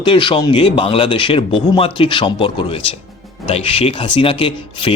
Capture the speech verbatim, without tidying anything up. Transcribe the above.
ভারতের সঙ্গে বাংলাদেশের বহুমাত্রিক সম্পর্ক রয়েছে, তাই শেখ হাসিনাকে।